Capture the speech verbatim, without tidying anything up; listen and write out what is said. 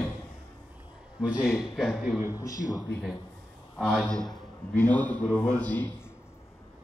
मुझे कहते हुए खुशी होती है, आज विनोद ग्रोवर जी।